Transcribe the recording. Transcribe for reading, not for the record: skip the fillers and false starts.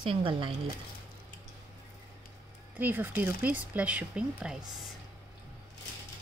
Single லைனில். 350 rupees plus shipping price.